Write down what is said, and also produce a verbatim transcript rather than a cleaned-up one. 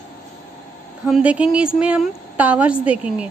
हम देखेंगे इसमें हम टावर्स देखेंगे।